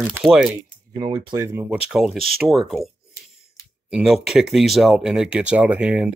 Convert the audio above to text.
Play, you can only play them in what's called historical. And they'll kick these out, and it gets out of hand.